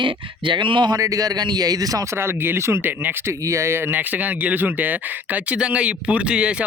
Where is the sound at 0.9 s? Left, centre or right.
Right.